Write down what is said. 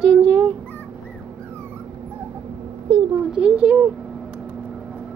Ginger. Hello, Ginger.